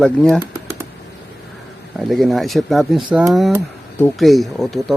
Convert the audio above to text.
Plug niya. Ay, lagay na, iset natin sa 2K o 2,000.